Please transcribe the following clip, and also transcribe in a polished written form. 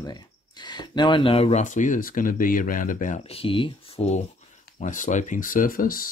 There. Now I know roughly that it's going to be around about here for my sloping surface.